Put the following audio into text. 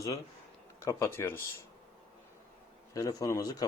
Kapatıyoruz. Telefonumuzu.